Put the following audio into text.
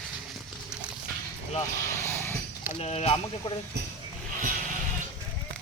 ಅಲ್ಲ, ಅಲ್ಲಿ ಅಮ್ಮಗೆ ಕೊಡ್ರಿ.